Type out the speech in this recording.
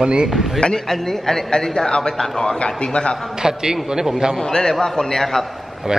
วันนี้อันนี้จะเอาไปตัดออกอากาศจริงไหมครับ ถ้าจริงตัวนี้ผมทำ ได้เลยว่าคนนี้ครับ ทำไม?